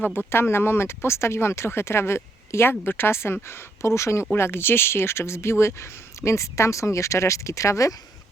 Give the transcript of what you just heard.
Bo tam na moment postawiłam trochę trawy, jakby czasem po ruszeniu ula gdzieś się jeszcze wzbiły, więc tam są jeszcze resztki trawy.